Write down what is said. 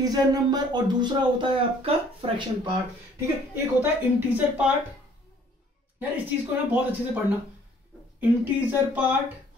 Integer number और दूसरा होता है आपका फ्रैक्शन पार्ट, ठीक है। एक होता है इंटीजर पार्ट, यार इस चीज को ना बहुत अच्छे से पढ़ना, इंटीजर पार्ट।